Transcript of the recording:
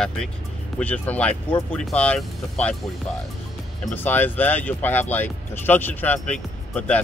Traffic, which is from like 4:45 to 5:45. And besides that, you'll probably have like construction traffic, but that's